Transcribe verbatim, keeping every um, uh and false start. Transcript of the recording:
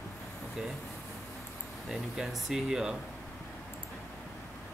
Okay, then you can see here.